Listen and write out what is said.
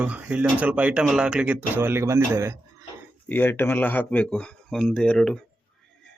ಇಲ್ಲಿ ಒಂದು ಸ್ವಲ್ಪ ಐಟಮ್ ಎಲ್ಲ ಹಾಕ್ಲಿಕ್ಕಿತ್ತು, ಸೊ ಅಲ್ಲಿಗೆ ಬಂದಿದ್ದೇವೆ. ಈ ಐಟಮ್ ಎಲ್ಲ ಹಾಕಬೇಕು. ಒಂದು, ಎರಡು.